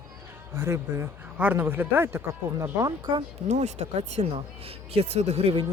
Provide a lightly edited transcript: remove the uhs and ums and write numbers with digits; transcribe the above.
Гриби. Гарно виглядає, така повна банка. Ну, ось така ціна. 500 гривень.